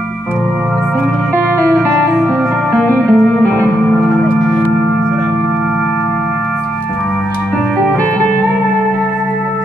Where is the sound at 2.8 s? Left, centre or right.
Left.